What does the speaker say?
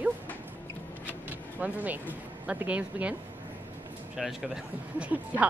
You. One for me. Let the games begin. Should I just go there? Yeah.